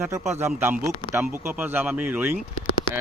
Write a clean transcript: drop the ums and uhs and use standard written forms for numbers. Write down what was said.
ঘাটৰ পৰা যাম ডাম্বুক, ডাম্বুকৰ পৰা যাম আমি ৰয়িং।